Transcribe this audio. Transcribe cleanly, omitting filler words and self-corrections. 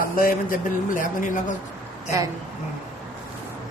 ตัดเลยมันจะเป็นแหลมตรงนี้แล้วก็แต่ง